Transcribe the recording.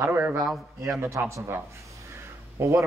Auto air valve and the Thompson valve. Well, what